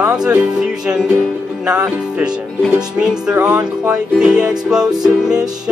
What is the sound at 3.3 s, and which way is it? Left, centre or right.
Music, centre.